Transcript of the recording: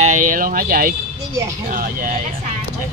Về luôn hả chị? Đi về. Rồi về. Khách sạn.